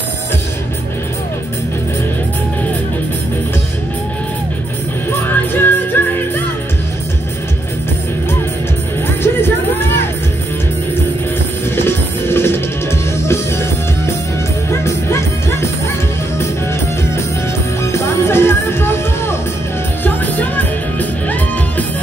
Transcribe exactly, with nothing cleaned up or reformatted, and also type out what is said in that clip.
One, two, three, go! একসাথে jump হবে। বাম সাইডে আরো কত? সবাই সবাই।